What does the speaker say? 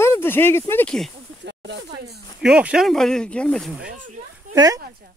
Da şeye gitmedi ki. Yok canım gelmedi. He?